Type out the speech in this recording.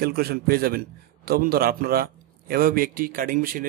Calculation পেয়ে যাবেন। তো বন্ধুরা, আপনারা এভাবে একটি কাটিং মেশিনের।